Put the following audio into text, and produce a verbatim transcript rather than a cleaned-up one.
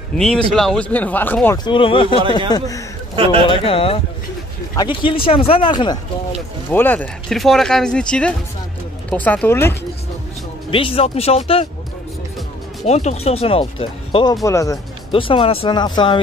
Nemis bilan o'zbekning farqi bor, to'g'rimi? Qo'y bor ekanmi? Qo'y bor ekan, ha. Aka, kelishamiz ha narxini? Bo'ladi. Telefon raqamingiz necha edi? to'qson to'rtlik besh yuz oltmish olti o'n to'qqiz to'qson olti. Xo'p, bo'ladi. Do'stlar, mana sizlarning avtomobil.